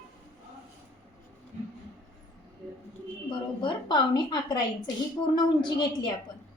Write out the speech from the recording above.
बरोबर 10.75 इंच ही पूर्ण उंची घेतली आपण.